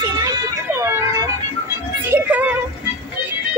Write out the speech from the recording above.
Sena gidiyor. Sena.